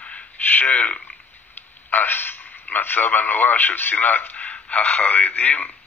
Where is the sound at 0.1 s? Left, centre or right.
Left.